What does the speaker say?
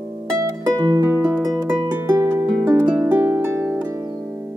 (no speech)